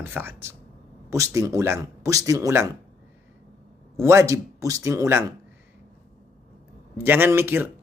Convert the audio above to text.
Manfaat. Posting ulang, posting ulang. Wajib posting ulang. Jangan mikir.